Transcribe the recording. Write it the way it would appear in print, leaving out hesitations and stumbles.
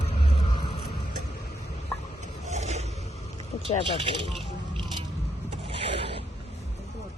Good job, baby.